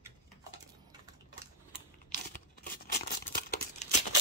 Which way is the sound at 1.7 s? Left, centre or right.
Left.